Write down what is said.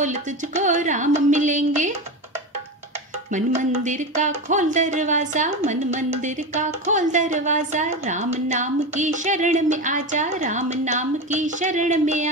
तुझको राम मिलेंगे। मन मंदिर का खोल दरवाजा, मन मंदिर का खोल दरवाजा, राम नाम की शरण में आजा, राम नाम की शरण में।